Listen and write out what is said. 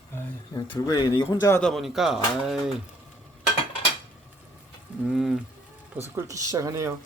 그냥 들고 해야겠네. 이게 혼자 하다 보니까 벌써 끓기 시작하네요.